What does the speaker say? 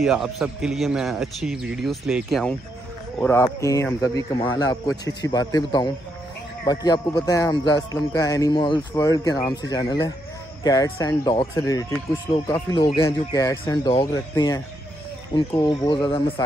आप सबके लिए मैं अच्छी वीडियोस लेके आऊँ और आपके हमज़ा भी कमाल है, आपको अच्छी अच्छी बातें बताऊँ। बाकी आपको पता है हमज़ा असलम का एनिमल्स वर्ल्ड के नाम से चैनल है, cats and dog से रिलेटेड। कुछ लोग, काफ़ी लोग हैं जो cats and dog रखते हैं, उनको बहुत ज़्यादा मसाइल।